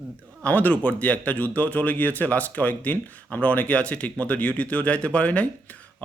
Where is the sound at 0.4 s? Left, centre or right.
Left.